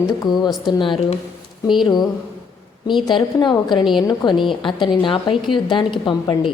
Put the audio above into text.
ఎందుకు వస్తున్నారు? మీరు మీ తరపున ఒకరిని ఎన్నుకొని అతన్ని నాపైకి యుద్ధానికి పంపండి.